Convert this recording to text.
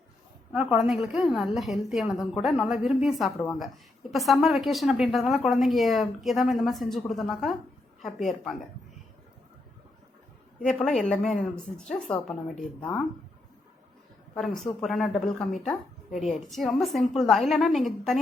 அதனால் குழந்தைங்களுக்கு நல்ல ஹெல்த்தியானதும் கூட நல்லா விரும்பியும் சாப்பிடுவாங்க. இப்போ சம்மர் வெக்கேஷன் அப்படின்றதுனால குழந்தைங்க ஏதாவது இந்த மாதிரி செஞ்சு கொடுத்தோம்னாக்கா ஹாப்பியாக இருப்பாங்க. இதே போல் எல்லாமே நம்ம செஞ்சுட்டு சர்வ் பண்ண வேண்டியது தான். பாருங்கள், சூப்பரான டபுள் கமீட்டா ரெடி ஆகிடுச்சு. ரொம்ப சிம்பிள் தான். இல்லைன்னா நீங்கள் தனியாக.